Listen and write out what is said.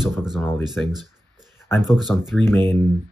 So focused on all of these things. I'm focused on three main